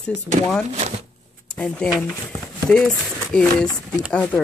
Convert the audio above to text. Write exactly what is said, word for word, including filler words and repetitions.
This is one, and then this is the other.